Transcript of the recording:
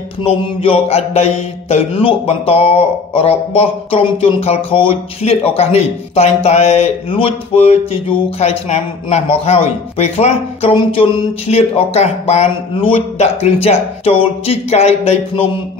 ភ្នំយកអាចដីទៅលក់បន្តរបស់ក្រុមជនខិលខូចឆ្លៀតឱកាសនេះតែងតែលួចធ្វើជាយូរខែឆ្នាំណាស់មកហើយ។ ពេលខ្លះក្រុមជនឆ្លៀតឱកាសបានលួចដាក់គ្រឿងចក្រចូលជីកកាយដីភ្នំ។